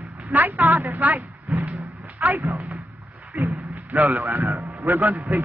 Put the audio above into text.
My father right. I go. Please. No, Luana. We're going to take